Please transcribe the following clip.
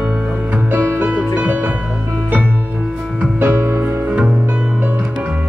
相当チェックだったね。